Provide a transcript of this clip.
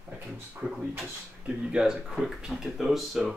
I can just quickly just give you guys a quick peek at those. So